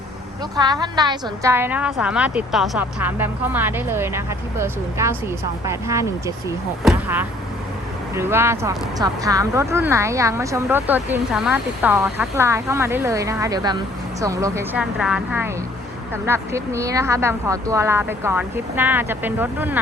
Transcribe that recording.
ลูกค้าท่านใดสนใจนะคะ สามารถติดต่อสอบถามแบมเข้ามาได้เลยนะคะ ที่เบอร์ 0942851746 นะคะ หรือว่าสอบถามรถรุ่นไหนอยากมาชมรถตัวจริง สามารถติดต่อทักไลน์เข้ามาได้เลยนะคะ เดี๋ยวแบมส่ง location ร้านให้สำหรับคลิปนี้นะคะ แบมขอตัวลาไปก่อนคลิปหน้าจะเป็นรถรุ่นไหน